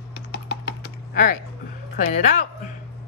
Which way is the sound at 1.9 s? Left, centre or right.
Left.